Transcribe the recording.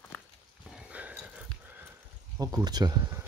O kurczę.